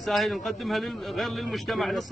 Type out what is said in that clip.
تساهيل نقدمها غير للمجتمع.